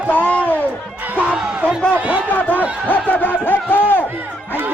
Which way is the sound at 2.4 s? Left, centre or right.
Left.